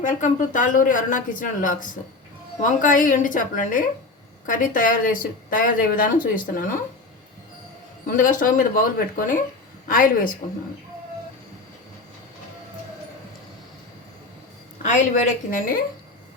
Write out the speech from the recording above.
Welcome to Talluri Aruna kitchen and vlogs. వంకాయ ఎండు చేపలండి curry తయారు చేసే విధానం చూపిస్తున్నాను. ముందుగా స్టవ్ మీద బౌల్ పెట్టుకొని ఆయిల్ వేసుకుంటున్నాను. ఆయిల్ వేడెక్కిందండి.